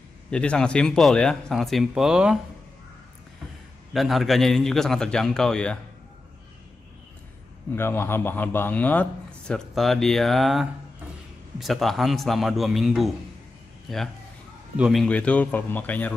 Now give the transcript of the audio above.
Jadi sangat simple ya, sangat simple. Dan harganya ini juga sangat terjangkau ya. Nggak mahal-mahal banget, serta dia bisa tahan selama 2 minggu ya. 2 minggu itu kalau pemakaiannya.